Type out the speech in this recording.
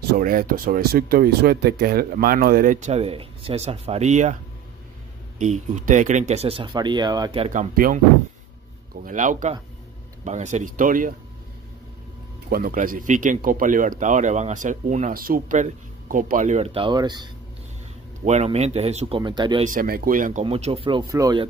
Sobre esto, sobre Sixto Vizuete, que es la mano derecha de César Faría. ¿Y ustedes creen que César Faría va a quedar campeón con el Aucas? Van a hacer historia. Cuando clasifiquen Copa Libertadores van a hacer una super Copa Libertadores. Bueno, mi gente, dejen su comentario ahí, se me cuidan con mucho flow, flow. Ya.